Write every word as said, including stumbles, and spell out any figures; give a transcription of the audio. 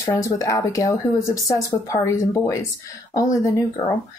Friends with Abigail, who is obsessed with parties and boys. Only the new girl.